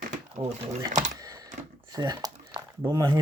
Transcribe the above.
От вони. Це бо.